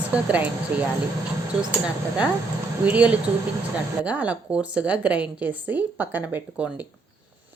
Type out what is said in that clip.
Grind చేయాలి. చూస్తున్నారు కదా, వీడియోలో చూపించినట్లుగా అలా కోర్సుగా గ్రైండ్ చేసి పక్కన పెట్టుకోండి.